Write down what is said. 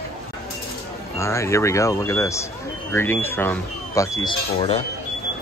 All right, here we go. Look at this. Greetings from Buc-ee's, Florida.